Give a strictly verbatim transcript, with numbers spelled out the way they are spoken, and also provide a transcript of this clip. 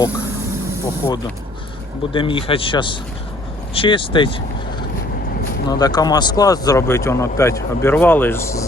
Походу. Будемо їхати зараз чистить. Надо КамАЗ склад зробити, воно опять обірвали.